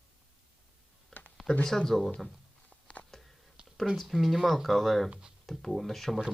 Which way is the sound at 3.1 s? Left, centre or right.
Centre.